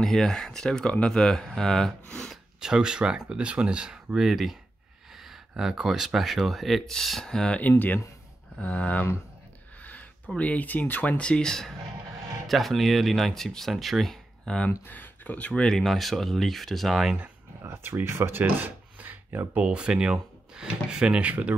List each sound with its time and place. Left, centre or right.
0.0 s speech: centre
2.6 s speech: centre
8.5 s speech: left
10.3 s speech: left; by 11.7 s centre
12.4 s speech: centre
14.4 s speech: centre
14.9 s speech: left
15.6 s speech: centre
17.6 s speech: right
18.3 s a sound: right
19.6 s speech: centre